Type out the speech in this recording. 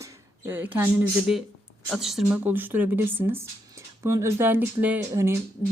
Kendinize bir atıştırmalık oluşturabilirsiniz. Bunun özellikle hani